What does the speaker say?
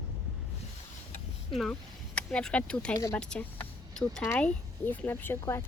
No, na przykład tutaj, zobaczcie. Tutaj jest na przykład.